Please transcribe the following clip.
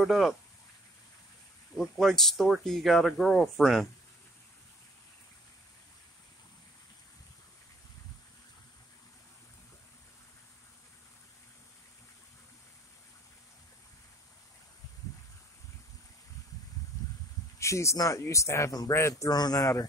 Up. Look like Storky got a girlfriend. She's not used to having bread thrown at her.